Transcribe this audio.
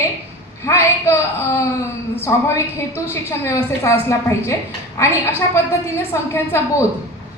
हा एक स्वाभाविक हेतू शिक्षण व्यवस्थेचा असला पाहिजे आणि अशा पद्धतीने संख्यांचा बोध.